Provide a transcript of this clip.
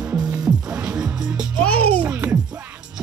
Oh!